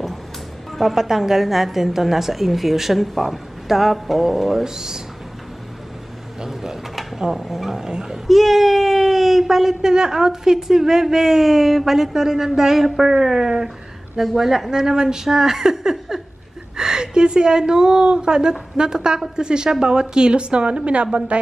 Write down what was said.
Papatanggal natin to nasa infusion pump. Tapos, Tanggal. Oo nga eh. Yay! Palit na ng outfit si Bebe! Palit na rin ng diaper. Nagwala na naman siya. Kasi ano, natatakot kasi siya bawat kilos ng ano, binabantay.